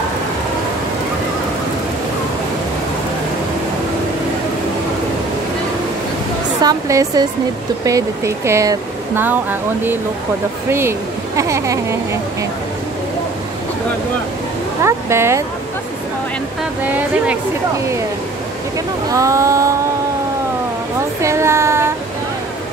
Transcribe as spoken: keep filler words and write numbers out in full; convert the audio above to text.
Some places need to pay the ticket. Now I only look for the free. Not bad. Because it's for enter there, then exit here. You cannot. Oh, okay lah.